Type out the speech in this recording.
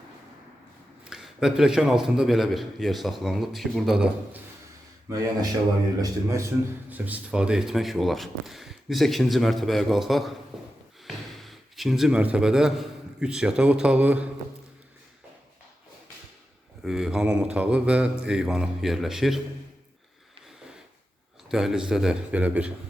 Və pilləkən altında belə bir yer saxlanılıbdır ki, burada da müəyyən əşyalar yerləşdirmək üçün istifadə etmək olar. İndi isə ikinci mərtəbəyə qalxaq. İkinci mərtəbədə 3 yataq otağı, hamam otağı və eyvanı yerləşir. Dəhlizdə də belə bir